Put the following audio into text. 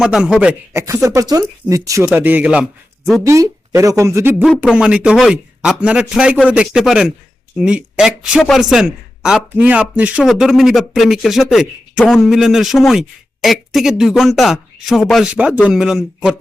সমাধান হবে, 1000% নিশ্চয়তা দিয়ে গেলাম। যদি এরকম যদি ভুল প্রমাণিত হয়, আপনারা ট্রাই করে দেখতে পারেন। 100% আপনি আপনি সহধর্মিনী বা প্রেমিকের সাথে যৌন মিলনের সময় 1 থেকে 2 ঘন্টা সহবাস বা যৌন মিলন করতে।